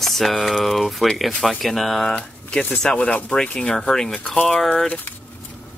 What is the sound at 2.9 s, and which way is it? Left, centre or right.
Speech, left.